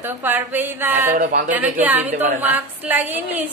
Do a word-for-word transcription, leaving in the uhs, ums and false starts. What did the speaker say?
তো পারবেই না, কেন কি আমি তো মাস্ক লাগিয়ে।